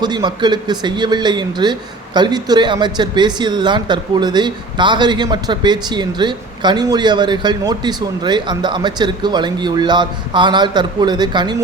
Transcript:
மக்களுக்கு செய்யவில்லை என்று கல்வித்துறை அமைச்சர் பேசியதுதான் தற்பொழுது நாகரிகமற்ற பேச்சு என்று கனிமொழி அவர்கள் நோட்டீஸ் ஒன்றை அந்த அமைச்சருக்கு வழங்கியுள்ளார். ஆனால் தற்பொழுது கனிமொழி.